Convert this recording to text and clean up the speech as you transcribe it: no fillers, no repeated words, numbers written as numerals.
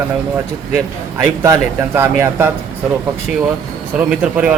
नवनिर्वाचित जे आयुक्त आले, त्यांचा आम्ही आताच सर्व पक्षी व सर्व मित्रपरिवार.